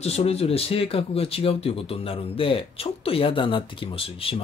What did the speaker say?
それぞれ性格が違うということになるんで、ちょっと嫌だなって気もします。